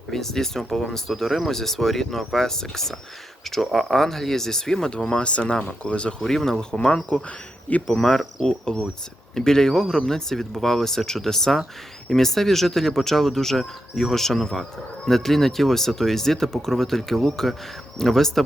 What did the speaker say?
Він здійснював паломництво до Риму зі свого рідного Вессекса, що у Англії, зі своїми двома синами, коли захворів на лихоманку і помер у Луці. Біля його гробниці відбувалися чудеса, і місцеві жителі почали дуже його шанувати. Нетлінне тіло святої Зіти, покровительки Луки, виставили.